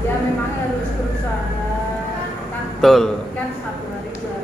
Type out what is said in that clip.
Ya memang harus berusaha kan. Betul. Kan satu hari dua.